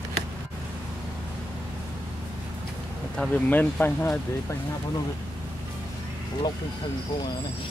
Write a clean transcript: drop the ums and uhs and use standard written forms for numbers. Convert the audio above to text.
ថាវាមិនមែនបញ្ហាទេបញ្ហាផងនោះវាលុកទៅថឹងផងអានេះ។